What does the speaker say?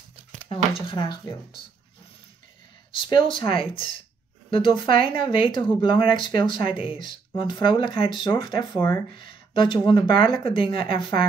En wat je graag wilt. Speelsheid. De dolfijnen weten hoe belangrijk speelsheid is, want vrolijkheid zorgt ervoor dat je wonderbaarlijke dingen ervaart.